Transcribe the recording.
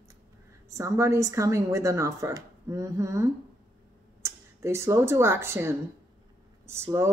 Somebody's coming with an offer. They slow to action. Slow.